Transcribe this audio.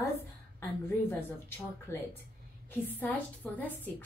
And rivers of chocolate. He searched for the secret.